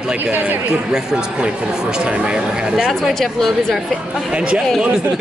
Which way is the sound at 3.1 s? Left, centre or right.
Centre.